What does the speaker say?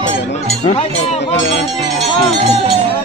¿Ah?